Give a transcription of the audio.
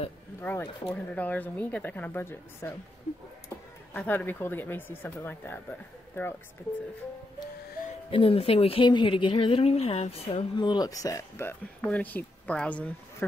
They're all like $400 and we ain't got that kind of budget, so I thought it'd be cool to get Mayci something like that, but they're all expensive. And then the thing we came here to get her, they don't even have, so I'm a little upset, but we're gonna keep browsing for